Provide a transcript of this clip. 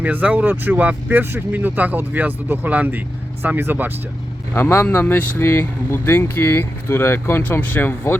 Mnie zauroczyła w pierwszych minutach od wjazdu do Holandii. Sami zobaczcie. A mam na myśli budynki, które kończą się w wodzie.